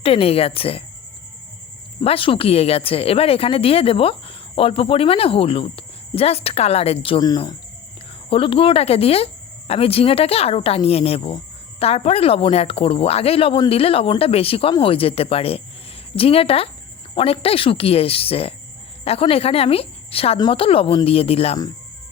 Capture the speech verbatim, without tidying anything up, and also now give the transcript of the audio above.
টেনে গেছে বা শুকিয়ে গেছে। এবার এখানে দিয়ে দেব অল্প পরিমাণে হলুদ, জাস্ট কালারের জন্য। হলুদ গুঁড়োটাকে দিয়ে আমি ঝিঙেটাকে আরও টানিয়ে নেব, তারপরে লবণ অ্যাড করব। আগেই লবণ দিলে লবণটা বেশি কম হয়ে যেতে পারে। ঝিঙেটা অনেকটাই শুকিয়ে এসছে। এখন এখানে আমি স্বাদ মতো লবণ দিয়ে দিলাম।